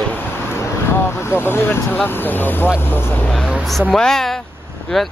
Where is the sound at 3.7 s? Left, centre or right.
Centre.